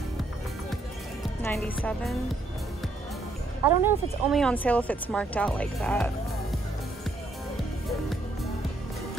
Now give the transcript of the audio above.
97. I don't know if it's only on sale if it's marked out like that.